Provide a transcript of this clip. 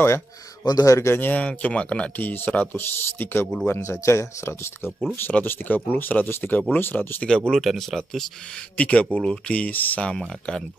Ya. Untuk harganya cuma kena di 130-an saja ya, 130, 130, 130, 130 dan 130 disamakan.